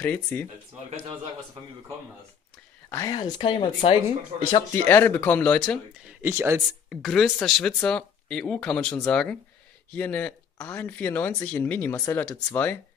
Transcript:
Prezi. Du kannst ja mal sagen, was du von mir bekommen hast. Ah ja, das kann ich mal zeigen. Ich habe die Ehre bekommen, Leute. Ich als größter Schwitzer EU, kann man schon sagen. Hier eine AN94 in Mini. Marcel hatte zwei.